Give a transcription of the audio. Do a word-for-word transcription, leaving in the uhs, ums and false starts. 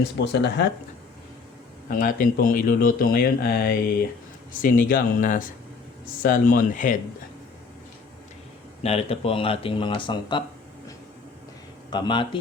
Po sa lahat. Ang atin pong iluluto ngayon ay sinigang na salmon head. Narito po ang ating mga sangkap. Kamatis.